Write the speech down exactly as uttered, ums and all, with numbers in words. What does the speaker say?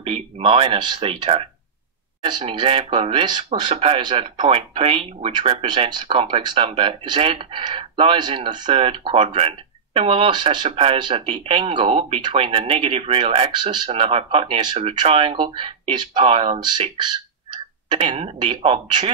Be minus theta. As an example of this, we'll suppose that point P, which represents the complex number z, lies in the third quadrant. And we'll also suppose that the angle between the negative real axis and the hypotenuse of the triangle is pi on six. Then the obtuse